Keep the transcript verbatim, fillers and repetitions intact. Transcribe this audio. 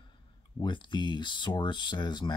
with the source as